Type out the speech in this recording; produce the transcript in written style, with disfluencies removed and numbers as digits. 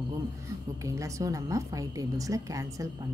ஓகேங்களா? ஸோ நம்ம 5 டேபிள்ஸில் கேன்சல் பண்ண.